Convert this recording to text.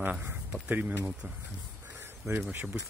По 3 минуты. Время вообще быстро.